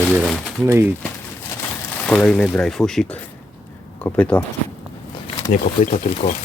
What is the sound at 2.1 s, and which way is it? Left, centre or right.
Speech, centre.